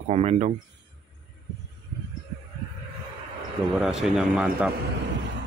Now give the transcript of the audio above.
Komen dong. Blower AC-nya mantap.